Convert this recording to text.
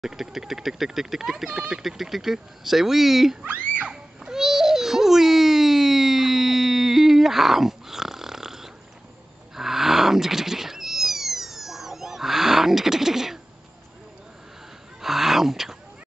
Tick, tick, tick, tick, tick, tick, tick, tick, tick, tick, tick, tick, tick, tick, tick. Say wee. Wee. Tick, tick, tick. Tick, tick, tick, tick.